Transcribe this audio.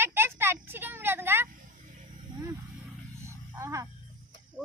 Taste அடிச்சிக்க முடியாதுங்க. ஆஹா.